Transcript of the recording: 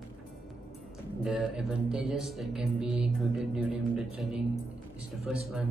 The advantages that can be included during the training is the first one.